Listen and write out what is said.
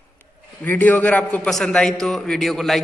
Video अगर आपको पसंद आई तो वीडियो को लाइक।